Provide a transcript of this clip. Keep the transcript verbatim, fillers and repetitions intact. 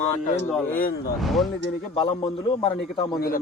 ఏం దోల. ఏం దోల. ఓన్లీ దీనికి బలం మందులు, మన నిఖితా మందులు.